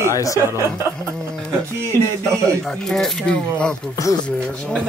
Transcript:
Ice out on. The kid that did. I can't be unprepared.